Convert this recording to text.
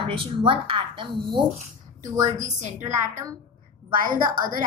Vibration, one atom moves towards the central atom while the other